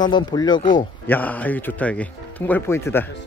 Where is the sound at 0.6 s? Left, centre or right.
Left.